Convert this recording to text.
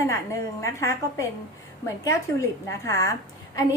ณะหนึ่งนะคะก็เป็นเหมือนแก้วทิวลิปนะคะ อันนี้